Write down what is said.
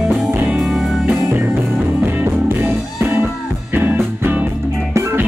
(no speech)